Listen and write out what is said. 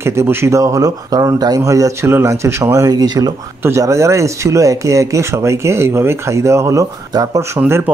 খেতে বসিয়ে দেওয়া হলো, কারণ টাইম হয়ে যাচ্ছিলো, লাঞ্চের সময় হয়ে গিয়েছিলো। তো যারা যারা এসেছিলো একে একে সবাইকে এইভাবে খাইয়ে দেওয়া হলো। তারপর সন্ধ্যের পর।